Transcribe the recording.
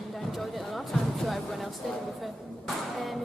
And I enjoyed it a lot. I'm sure everyone else did. It.